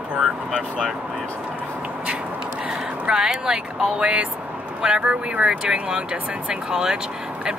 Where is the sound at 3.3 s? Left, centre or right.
Centre.